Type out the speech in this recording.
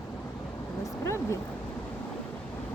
А насправді.